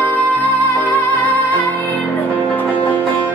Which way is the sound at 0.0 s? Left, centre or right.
Left.